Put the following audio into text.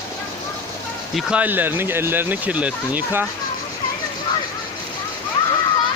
Yıka ellerini, ellerini kirlettin. Yıka.